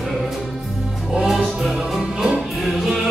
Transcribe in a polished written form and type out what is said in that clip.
Oh, 7 long years.